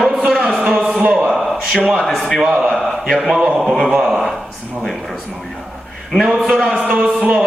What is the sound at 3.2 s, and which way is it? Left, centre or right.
Speech, centre.